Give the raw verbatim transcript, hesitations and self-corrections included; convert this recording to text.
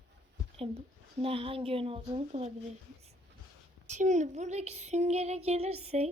E, ne hangi yön olduğunu bulabiliriz. Şimdi buradaki süngere gelirsek.